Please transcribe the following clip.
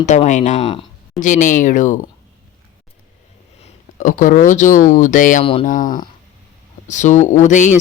ఆంజనేయుడు ఒకరోజు ఉదయమున.